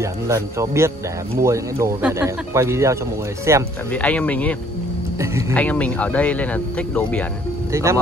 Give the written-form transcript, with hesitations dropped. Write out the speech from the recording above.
Biển lần cho biết để mua những cái đồ về để quay video cho mọi người xem. Tại vì anh em mình ấy, anh em mình ở đây nên là thích đồ biển. Thích lắm.